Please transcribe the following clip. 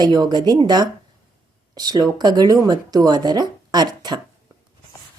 ಯೋಗದಿಂದ ಶ್ಲೋಕಗಳು ಮತ್ತು ಅದರ ಅರ್ಥ.